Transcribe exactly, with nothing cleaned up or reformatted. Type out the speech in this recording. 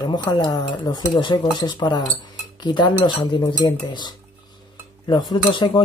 Remojan la, los frutos secos es para quitar los antinutrientes. Los frutos secos.